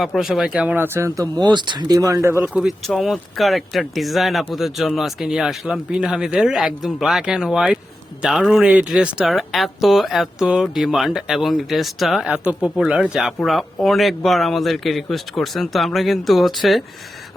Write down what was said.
আপনারা সবাই কেমন আছেন? তো মোস্ট ডিমান্ডেবল খুবই চমৎকার একটা ডিজাইন আপুদের জন্য আজকে নিয়ে আসলাম, বিন হামিদের একদম black and white. দারুণ এই ড্রেসটার এত এত ডিমান্ড এবং ড্রেসটা এত পপুলার যে আপুরা অনেকবার আমাদেরকে রিকোয়েস্ট করছেন। তো আমরা কিন্তু হচ্ছে